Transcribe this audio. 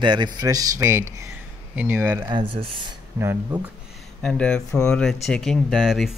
The refresh rate in your Asus notebook. And for checking the